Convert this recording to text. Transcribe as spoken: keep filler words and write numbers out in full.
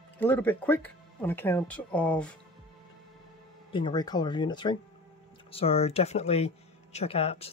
A little bit quick on account of being a recolor of Unit three. So definitely check out.